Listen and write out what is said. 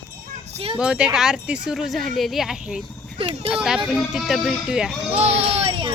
बहुतेक आरती सुरू झालेली आहे. आता आपण तिथं भेटूया.